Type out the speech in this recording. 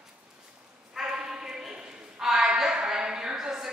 Hi, can you hear me? Yep, I am here until 6.